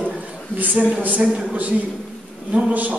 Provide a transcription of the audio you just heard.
Mi sembra sempre così, non lo so.